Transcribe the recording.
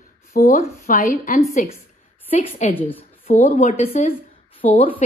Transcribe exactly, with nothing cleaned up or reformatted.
four, five and six. Six edges, four vertices, four.